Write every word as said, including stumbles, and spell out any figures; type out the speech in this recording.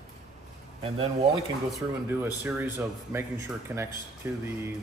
And then Wally can go through and do a series of making sure it connects to the